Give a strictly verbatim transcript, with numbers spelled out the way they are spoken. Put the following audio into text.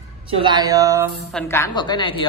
Chiều dài uh, phần cán của cây này thì.